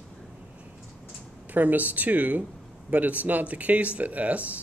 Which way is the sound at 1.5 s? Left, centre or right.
Right.